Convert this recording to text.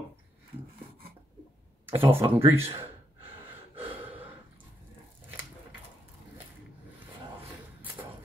It's all fucking grease.